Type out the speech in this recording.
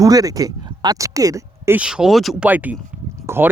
দূরে রেখে আজকের এই সহজ উপায়টি ঘরে।